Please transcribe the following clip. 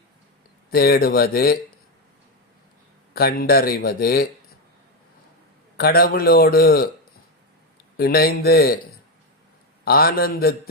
தேடுவது, கண்டறிவது, கடவுளோடு இணைந்து ஆனந்தத்தில்.